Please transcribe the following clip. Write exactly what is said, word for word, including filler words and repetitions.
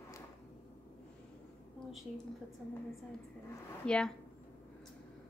Oh, she even put some on the sides there. Yeah.